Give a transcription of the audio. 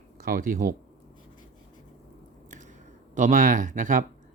เข้าที่ 6 ต่อมานะครับ